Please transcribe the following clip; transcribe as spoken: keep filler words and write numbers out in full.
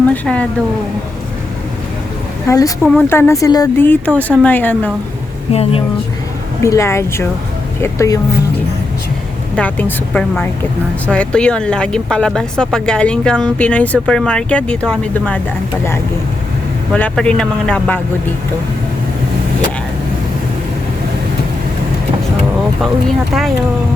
Masyado. Halos pumunta na sila dito sa may ano. Yan yung Villaggio. Ito yung dating supermarket no. So ito yon, laging palabas. So pag galing kang Pinoy supermarket, dito kami dumadaan palagi. Wala pa rin namang nabago dito. Yan. So pauwi na tayo.